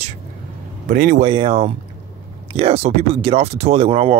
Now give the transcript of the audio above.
But anyway, yeah, so people get off the toilet when I walk.